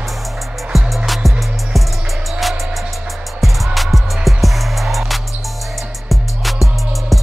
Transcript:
(no speech)